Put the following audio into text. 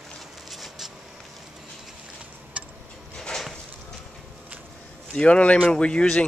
The underlayment we're using